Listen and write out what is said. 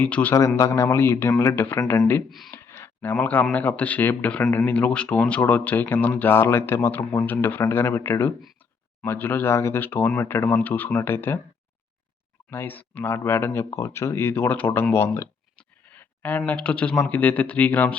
ఇది చూసారు ఇందాక నెమలి, ఈ నెమలి డిఫరెంట్ అండి. నెమలి కామనే కాకపోతే షేప్ డిఫరెంట్ అండి. ఇందులో స్టోన్స్ కూడా వచ్చాయి. కింద జార్లు అయితే మాత్రం కొంచెం డిఫరెంట్గానే పెట్టాడు. మధ్యలో జార్కి అయితే స్టోన్ పెట్టాడు మనం చూసుకున్నట్టయితే. Nice, not bad అని చెప్పుకోవచ్చు. ఇది కూడా చూడడానికి బాగుంది. అండ్ నెక్స్ట్ వచ్చేసి మనకి ఇదైతే 3 గ్రామ్స్.